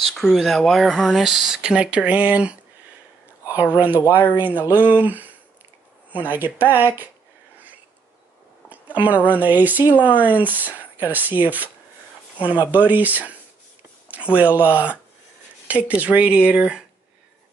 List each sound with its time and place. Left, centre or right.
0.0 s speech: centre
3.7 s speech: right
8.9 s speech: right
12.7 s speech: right